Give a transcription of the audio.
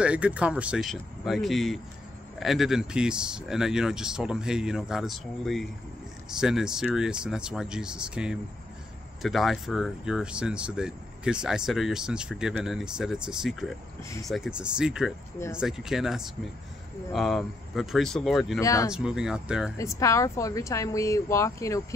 A good conversation. Like, he ended in peace, and I, you know, just told him, hey, you know, God is holy, sin is serious, and that's why Jesus came to die for your sins, so that, because I said, are your sins forgiven? And he said, it's a secret. He's like, it's a secret. Yeah. He's like, you can't ask me. Yeah. But praise the Lord, you know, God's moving out there. It's powerful every time we walk, you know,